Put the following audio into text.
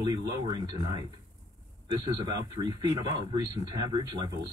Lowering tonight. This is about 3 feet above recent average levels.